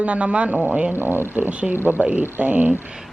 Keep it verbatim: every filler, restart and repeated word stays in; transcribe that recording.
Na naman. Oh, ayan, oh, ito si babaita eh.